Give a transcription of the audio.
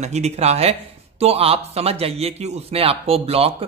नहीं दिख रहा है, तो आप समझ जाइए कि उसने आपको ब्लॉक।